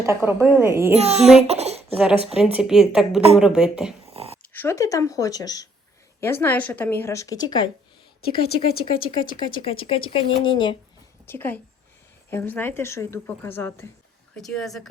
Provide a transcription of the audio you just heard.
Так робили, і ми зараз, в принципі, так будемо робити. Що ти там хочеш? Я знаю, що там іграшки. Тікай. Тікай, тікай, тікай, тікай, тікай, тікай, тікай, тікай, ні, ні, ні. Тікай. Я вам, знаєте, що йду показати? Хотіла закрити.